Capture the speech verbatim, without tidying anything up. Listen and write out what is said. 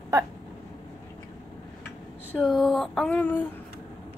Alright. So I'm gonna move.